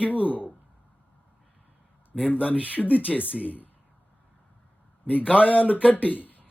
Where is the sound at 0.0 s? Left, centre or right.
Left.